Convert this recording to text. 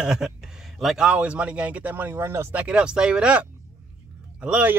Like always, money gang, get that money running up, stack it up, save it up. I love you.